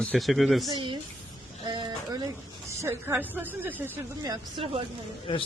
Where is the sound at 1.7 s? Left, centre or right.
Centre.